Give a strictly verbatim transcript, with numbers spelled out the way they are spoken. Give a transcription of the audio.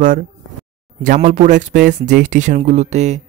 Jamalpur express যে স্টেশনগুলোতে।